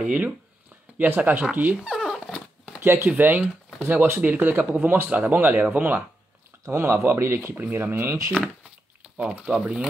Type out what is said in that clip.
E essa caixa aqui, que é que vem os negócios dele, que daqui a pouco eu vou mostrar, tá bom, galera? Vamos lá. Então vamos lá, vou abrir ele aqui primeiramente. Ó, tô abrindo.